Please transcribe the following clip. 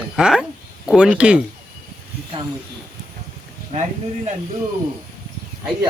হ্যাঁ, কোন কি? কি কাম হইছে? নারী নুরি নান্দু। আইয়া।